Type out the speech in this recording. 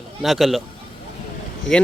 ನಾಲ್ಕಲ್ಲು. ಏನು?